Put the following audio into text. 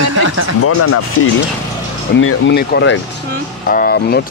Mbona na feel ni correct. I'm not.